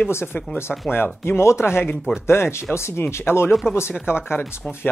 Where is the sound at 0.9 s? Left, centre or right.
Left.